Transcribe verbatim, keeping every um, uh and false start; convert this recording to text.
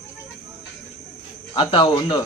ಅತ್ತ ಅವು ಒಂದು.